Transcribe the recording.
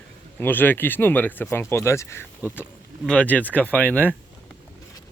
Może jakiś numer chce pan podać, bo to dla dziecka fajne.